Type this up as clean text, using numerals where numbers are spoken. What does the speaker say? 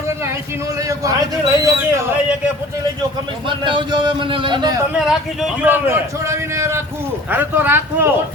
એટલે અહીંથી નો લઈ શકો. અહીંથી લઈ શકે, લઈ શકે, પૂછી લેજો કમિશનરને. બતાવજો હવે મને લઈને. તમે રાખી જોઈજો હવે. હમણાં બોટ છોડાવીને રાખું. અરે તો રાખો.